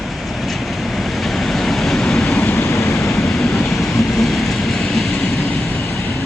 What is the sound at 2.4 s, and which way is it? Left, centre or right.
Vehicle, left.